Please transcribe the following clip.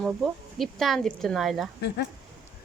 Mı bu? Dipten dipten Ayla.